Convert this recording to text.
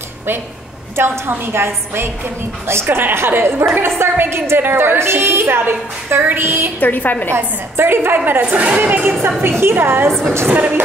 Wait, don't tell me, guys. Wait, give me like. Just gonna add it. We're gonna start making dinner while she keeps adding. 35 minutes. 5 minutes. 35 minutes. We're gonna be making some fajitas, which is gonna be